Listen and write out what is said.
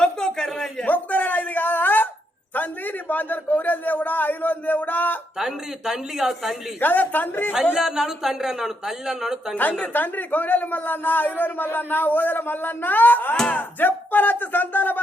మొక్కుతారా ఇది కాదా? తండ్రి నీ బాంధర్ కౌరేలు దేవుడా, ఐలోని దేవుడా. తండ్రి తండ్రి కాదు తండ్రి కదా తండ్రి. తల్లి అన్నాడు తండ్రి అన్నాడు, తల్లి అన్నాడు తండ్రి తండ్రి తండ్రి కౌరేలు మల్లన్న, ఐలోని మల్లన్న, ఓదెల మల్లన్న, జప్పనచ్చ సంతాన.